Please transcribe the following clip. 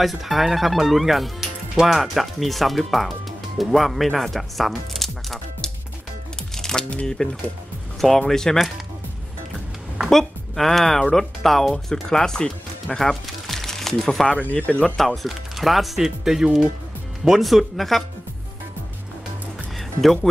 สุดท้ายนะครับมาลุ้นกันว่าจะมีซ้ำหรือเปล่าผมว่าไม่น่าจะซ้ำนะครับ มันมีเป็น6ฟองเลยใช่ไหม ปุ๊บ รถเต่าสุดคลาสสิกนะครับ สีฟ้าๆแบบนี้เป็นรถเต่าสุดคลาสสิกจะอยู่ บนสุดนะครับ ยกเ